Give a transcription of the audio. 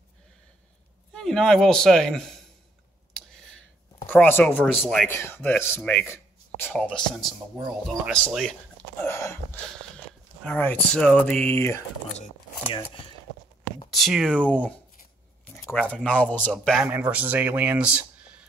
And, you know, I will say, crossovers like this make all the sense in the world, honestly. All right, so the, what was it? Yeah, two graphic novels of Batman versus Aliens.